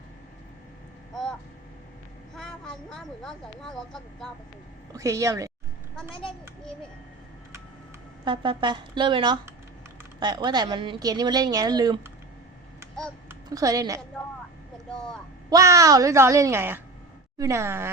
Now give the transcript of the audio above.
เออ5,059,599% โอเคเยี่ยมเลย มันไม่ได้มี ไปไปไปเริ่มเลยเนาะไปว่าแต่มันเกมนี้มันเล่นยังไงนะลืม เออ เพิ่งเคยเล่นเนี่ย เหมือนดออะเหมือนดออะ ว้าวแล้วดอเล่นยังไงอะอยู่ไหน